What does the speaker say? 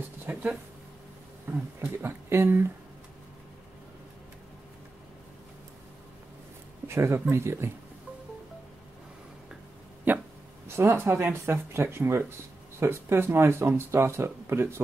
Detect it and plug it back in. It shows up immediately. Yep, so that's how the Antitheft protection works. So it's personalised on startup, but it's